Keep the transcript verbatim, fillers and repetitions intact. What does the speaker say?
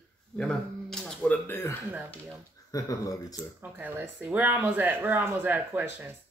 Yeah, man. That's what I do. Love you. I love you too. Okay, let's see. We're almost at we're almost out of questions.